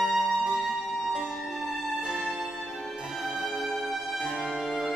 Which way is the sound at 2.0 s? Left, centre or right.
Right.